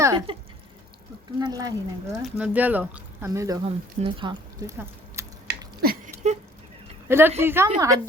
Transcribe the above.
একটু না লাহি না গো। না দিলো আমি দেখুন, নে খা, তুই খা। এটা কি খাম? হাত।